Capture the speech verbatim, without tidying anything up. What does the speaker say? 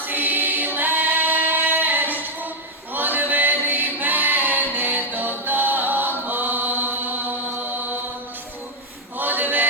Василечку, одведи мене додому. Одведи.